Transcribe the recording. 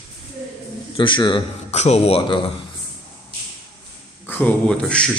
就是客卧的视。